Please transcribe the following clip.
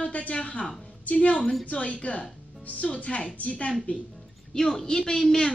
大家好，今天我们做一个素菜鸡蛋饼，用一杯面。